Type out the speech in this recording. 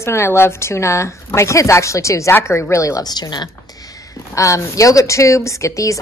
And I love tuna. My kids actually too. Zachary really loves tuna. Yogurt tubes, get these.